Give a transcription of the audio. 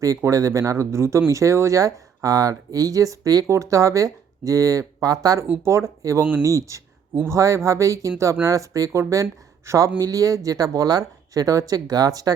করে দেবেন, আরও দ্রুত মিশেও যায়। আর এই যে স্প্রে করতে হবে যে পাতার উপর এবং নিচ উভয়ভাবেই কিন্তু আপনারা স্প্রে করবেন। সব মিলিয়ে যেটা বলার সেটা হচ্ছে গাছটা।